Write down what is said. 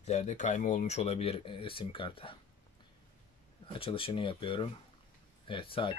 Kayma olmuş olabilir sim kartı. Açılışını yapıyorum. Evet, saat.